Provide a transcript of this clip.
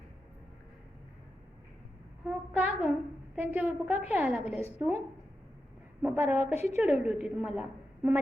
हो का गं, त्यांच्याबरोबर का खेळायला लागलेस तू? मग परवा कशी चिडवली होती मला? मग.